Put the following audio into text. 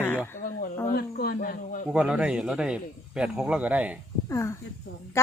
อยู่ แต่ว่างวด งวดก่อนน่ะ เมื่อก่อนเราได้ 86 เราก็ได้ อ่า